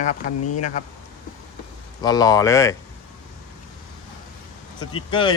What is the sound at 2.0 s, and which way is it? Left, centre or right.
Speech, centre.